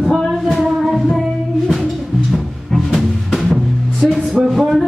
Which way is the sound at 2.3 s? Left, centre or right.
Centre.